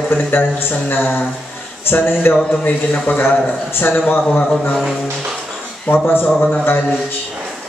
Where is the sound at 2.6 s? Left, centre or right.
Left.